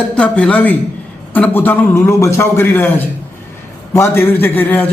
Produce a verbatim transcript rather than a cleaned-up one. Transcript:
ફેલાવી અને પોતાનો લૂલો બચાવ કરી રહ્યા છે. વાત એવી રીતે કરી રહ્યા છે.